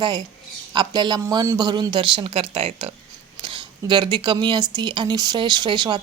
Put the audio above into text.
आहे, आपल्याला मन भरून दर्शन करता येतं. गर्दी कमी असती आणि फ्रेश फ्रेश.